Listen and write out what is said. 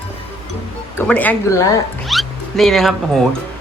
ก็ไม่ได้ act อยู่แล้ว นี่นะครับโอ้โห